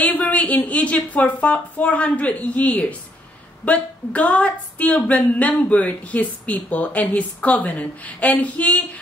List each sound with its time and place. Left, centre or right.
0.0 s speech: centre